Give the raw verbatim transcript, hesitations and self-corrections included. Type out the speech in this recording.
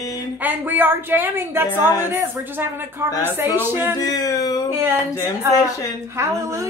And we are jamming. That's yes. all it is. We're just having a conversation. That's what we do. And jam uh, session. Hallelujah.